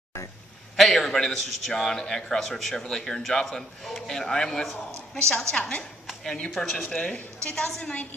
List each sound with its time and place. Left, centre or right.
0.7 s a man's voice: centre
5.6 s a woman's voice: left
6.5 s a man's voice: centre; by 8.1 s left